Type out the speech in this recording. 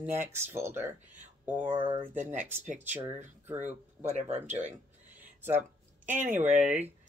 Next folder or the next picture group, whatever I'm doing. So anyway,